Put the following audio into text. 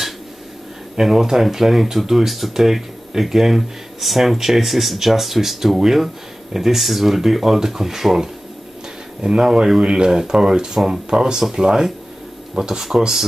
And what I'm planning to do is to take again same chassis just with two wheel, and this will be all the control. And now I will power it from power supply, but of course.